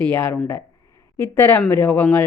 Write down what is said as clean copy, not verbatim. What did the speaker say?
ചെയ്യാറുണ്ട്. ഇത്തരം രോഗങ്ങൾ.